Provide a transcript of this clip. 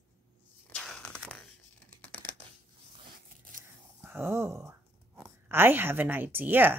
Oh, I have an idea.